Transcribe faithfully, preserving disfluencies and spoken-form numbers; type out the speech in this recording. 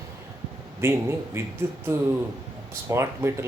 దీన్ని విద్యుత్ smart meter.